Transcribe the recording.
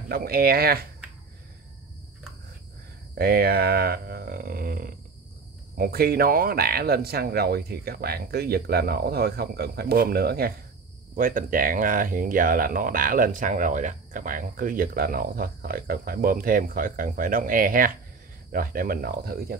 Đóng e ha. Thì một khi nó đã lên xăng rồi thì các bạn cứ giật là nổ thôi, không cần phải bơm nữa nha. Với tình trạng hiện giờ là nó đã lên xăng rồi đó, các bạn cứ giật là nổ thôi, khỏi cần phải bơm thêm, khỏi cần phải đóng e ha. Rồi để mình nổ thử cho.